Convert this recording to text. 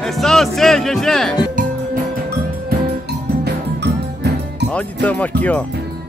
É só você, Gegé. Onde estamos aqui, ó?